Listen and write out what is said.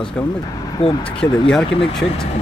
Հասկանում եք, կողմ թքել է։ Իհարկե մենք չենք թքում։